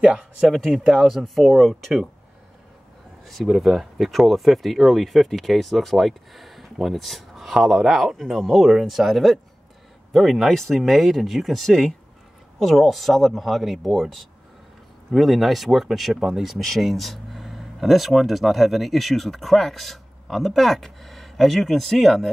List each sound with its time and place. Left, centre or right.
0.0 s speech: centre
3.4 s speech: centre